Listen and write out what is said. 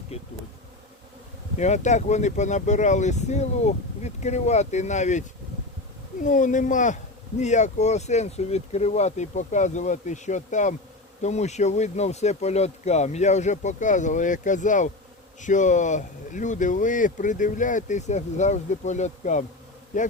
Тут. І отак вони понабирали силу, відкривати навіть, ну, нема ніякого сенсу відкривати і показувати, що там, тому що видно все по льоткам. Я вже показував, я казав, що люди, ви придивляйтеся завжди по льоткам.